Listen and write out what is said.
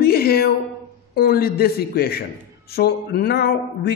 We have only this equation. So now we